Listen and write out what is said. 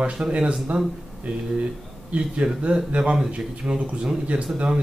Savaşları en azından ilk yarıda devam edecek. 2019 yılının ilk yarısında devam.